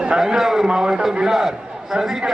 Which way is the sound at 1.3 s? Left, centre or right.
Centre.